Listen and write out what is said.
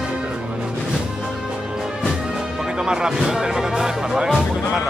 Un poquito más rápido, ¿eh? Tenemos que andar de espalda, venga, un poquito más rápido.